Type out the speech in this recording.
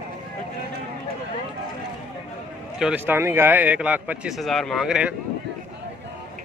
चोलिस्तानी गाय 1,25,000 मांग रहे हैं।